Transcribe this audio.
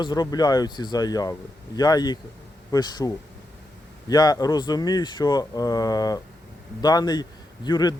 Розробляю ці заяви, я їх пишу. Я розумію, що даний юридичний.